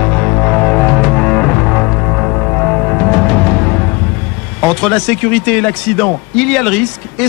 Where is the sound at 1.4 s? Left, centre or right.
Centre.